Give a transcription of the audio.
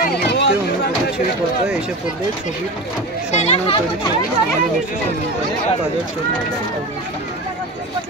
মুহূর্তে অন্য প্রতিচ্ছবি পর্দায় এসে পড়লে ছবির সমন্বয়ে তৈরি ছবি আমাদের মস্তিষ্কে নির্মিত হয়। কাজের জন্য।